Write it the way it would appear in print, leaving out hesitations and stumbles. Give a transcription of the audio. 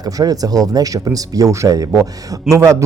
В Шелі це головне, що в принципі є у Шелі, бо ну вона.